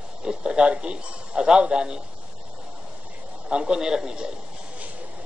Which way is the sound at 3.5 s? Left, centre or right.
Centre.